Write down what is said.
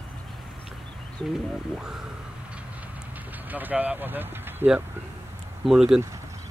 Ooh. Another go at that one then. Yep. Mulligan.